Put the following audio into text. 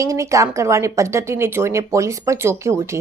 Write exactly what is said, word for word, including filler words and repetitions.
ગેંગની કામ કરવાની પદ્ધતિને જોઈને પોલીસ પણ ચોંકી ઉઠી.